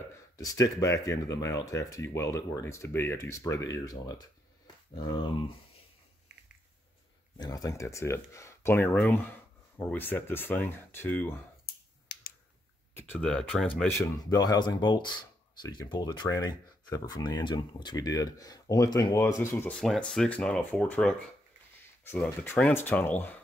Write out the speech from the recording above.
To stick back into the mount after you weld it where it needs to be, after you spread the ears on it. And I think that's it. Plenty of room where we set this thing to get to the transmission bell housing bolts, so you can pull the tranny separate from the engine, which we did. Only thing was, this was a slant 6 904 truck, so the trans tunnel.